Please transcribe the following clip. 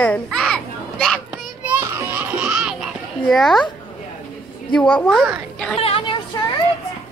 Yeah? You want one? Put it on your shirt?